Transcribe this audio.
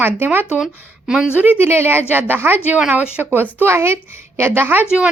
माध्यमातून मंजुरी दिलेल्या ज्या 10 जीवनावश्यक वस्तू आहेत, या 10 जीवन.